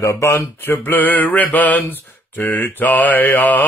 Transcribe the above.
A bunch of blue ribbons to tie.